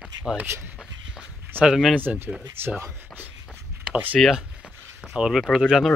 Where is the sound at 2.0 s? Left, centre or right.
Right.